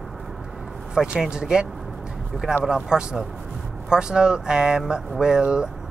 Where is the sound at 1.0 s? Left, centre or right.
Centre.